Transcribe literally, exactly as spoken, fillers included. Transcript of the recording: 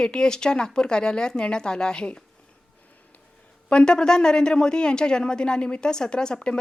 एटीएसच्या नागपूर कार्यालयात नेण्यात आलं आहे. पंतप्रधान नरेंद्र मोदी यांच्या जन्मदिनानिमित्त सतरा सप्टेंबर.